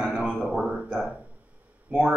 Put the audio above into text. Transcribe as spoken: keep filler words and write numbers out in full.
Not know the order of death. More.